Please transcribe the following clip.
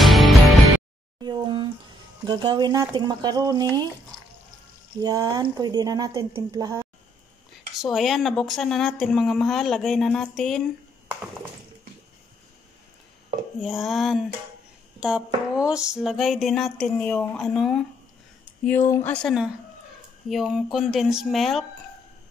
Yung gagawin nating macaroni. Yan, pwede na natin timplahan. So, ayan, nabuksan na natin mga mahal. Lagay na natin. Yan. Tapos, lagay din natin yung ano, yung asa na? Yung condensed milk.